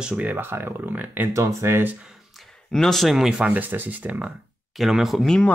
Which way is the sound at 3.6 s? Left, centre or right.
Right.